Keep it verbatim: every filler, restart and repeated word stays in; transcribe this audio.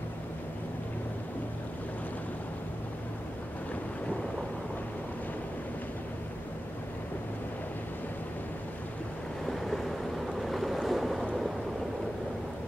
(no speech)